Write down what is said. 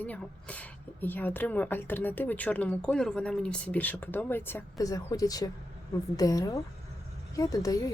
Синього. І я отримую альтернативу чорному кольору, вона мені все більше подобається. Заходячи в дерево, я додаю.